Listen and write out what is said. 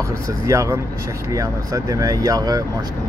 Baxırsınız, yağın şəkli yanırsa, demək yağı maşının.